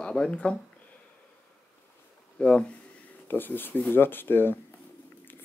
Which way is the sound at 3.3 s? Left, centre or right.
Left.